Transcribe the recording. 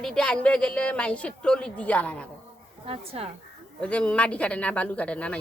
মাটিটা আনবে গেলে মানুষের টলি দিয়ে আনা লাগে। আচ্ছা। ওই যে মাটি কাটে না, বালু কাটে না।